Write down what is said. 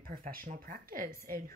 Professional practice and